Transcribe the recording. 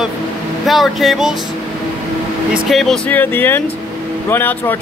Power cables. These cables here at the end run out to our